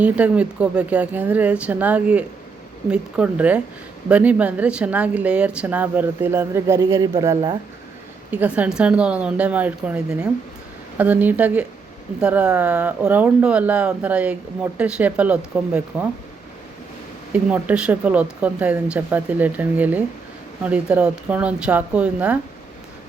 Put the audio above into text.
ನೀಟಾಗಿ ಮಿದ್ಕೋಬೇಕು, ಯಾಕೆಂದರೆ ಚೆನ್ನಾಗಿ ಮಿದ್ಕೊಂಡ್ರೆ ಬನ್ನಿ ಬಂದರೆ ಚೆನ್ನಾಗಿ ಲೇಯರ್ ಚೆನ್ನಾಗಿ ಬರುತ್ತೆ, ಇಲ್ಲಾಂದರೆ ಗರಿ ಗರಿ ಬರಲ್ಲ. ಈಗ ಸಣ್ಣ ಸಣ್ಣದು ಒಂದೊಂದು ಉಂಡೆ ಮಾಡಿ ಇಟ್ಕೊಂಡಿದ್ದೀನಿ. ಅದು ನೀಟಾಗಿ ಒಂಥರ ರೌಂಡು ಅಲ್ಲ, ಒಂಥರ ಮೊಟ್ಟೆ ಶೇಪಲ್ಲಿ ಒತ್ಕೊಬೇಕು. ಈಗ ಮೊಟ್ಟೆ ಶೇಪಲ್ಲಿ ಒತ್ಕೊತಾ ಇದ್ದೀನಿ ಚಪಾತಿ ಲಟ್ಟಣಿಗೆಲಿ. ನೋಡಿ, ಈ ಥರ ಒತ್ಕೊಂಡು ಒಂದು ಚಾಕುವಿಂದ.